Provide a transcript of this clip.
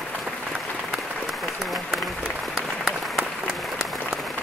Спасибо вам.